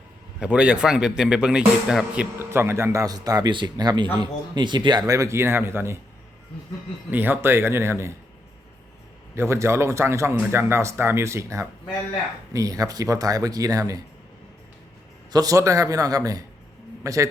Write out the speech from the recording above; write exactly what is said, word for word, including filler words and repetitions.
ให้ผู้ใดอยากฟังเต็มๆไปเบิ่งในคลิปนะครับคลิปช่องอาจารย์ดาวสตาร์มิวสิกนะครับนี่นี่นี่คลิปที่อัดไว้เมื่อกี้นะครับนี่ตอนนี้ นี่เขาเตยกันอยู่นี่ครับนี่ เดี๋ยวเพิ่นจะเอาลงช่องช่องอาจารย์ดาวสตาร์มิวสิกนะครับ แม่นแล้ว นี่ครับคลิปเขาถ่ายเมื่อกี้นะครับนี่ สดๆนะครับพี่น้องครับนี่ ไม่ใช่